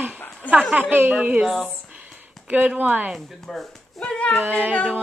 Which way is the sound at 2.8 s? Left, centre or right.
Right.